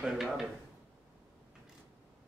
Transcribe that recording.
Play a robber.